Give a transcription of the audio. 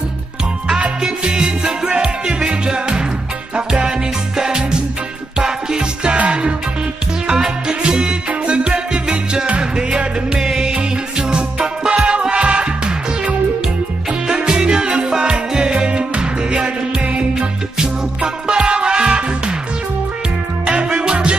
I can see it's a great division. Afghanistan, Pakistan. I can see it's a great division. They are the main superpower. Continually fighting. They are the main superpower. Everyone.